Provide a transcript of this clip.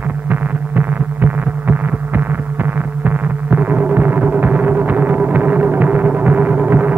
(no speech)